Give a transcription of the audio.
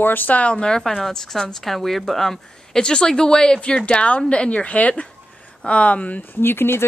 War style Nerf. I know it sounds kind of weird, but it's just like the way if you're down and you're hit, you can either